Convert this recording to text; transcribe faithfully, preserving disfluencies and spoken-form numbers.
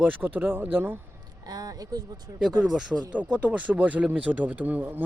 বয়স কতটা জানো? একুশ বছর। একুশ বছর। তো কত বছর বয়স হলে মেচুর হবে তুমি?